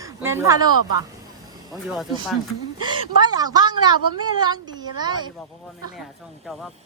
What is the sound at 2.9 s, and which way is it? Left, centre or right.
A woman's voice, centre.